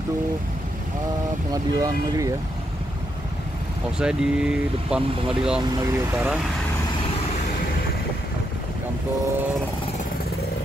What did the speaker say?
Itu Pengadilan Negeri ya. Kalau saya di depan Pengadilan Negeri Utara, kantor.